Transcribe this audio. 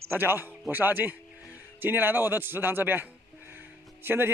大家好，我是阿金，今天来到我的池塘这边，现在。